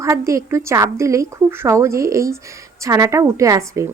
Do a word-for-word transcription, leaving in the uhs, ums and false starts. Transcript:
হাত দিয়ে একটু চাপ দিলেই খুব সহজেই এই ছানাটা উঠে আসবে।